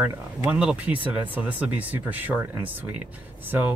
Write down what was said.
One little piece of it, so this will be super short and sweet. So